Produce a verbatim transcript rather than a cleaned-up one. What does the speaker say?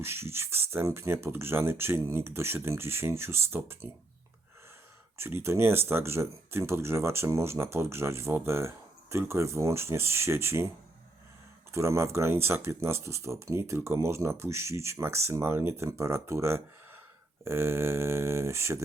Puścić wstępnie podgrzany czynnik do siedemdziesięciu stopni. Czyli to nie jest tak, że tym podgrzewaczem można podgrzać wodę tylko i wyłącznie z sieci, która ma w granicach piętnastu stopni, tylko można puścić maksymalnie temperaturę siedemdziesiąt.